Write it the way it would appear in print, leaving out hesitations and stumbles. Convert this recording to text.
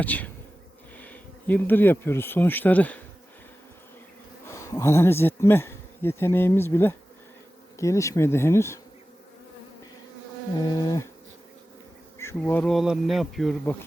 Kaç yıldır yapıyoruz. Sonuçları analiz etme yeteneğimiz bile gelişmedi henüz. Şu varroalar ne yapıyor bak.